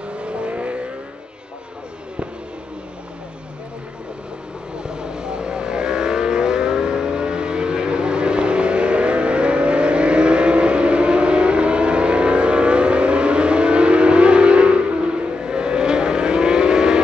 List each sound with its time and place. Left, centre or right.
0.1 s vehicle: right
4.7 s vehicle: right